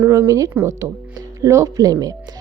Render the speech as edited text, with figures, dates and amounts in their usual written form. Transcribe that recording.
Minute মতো লো ফ্লেমে।